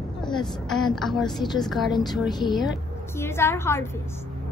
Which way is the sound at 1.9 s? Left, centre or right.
Centre.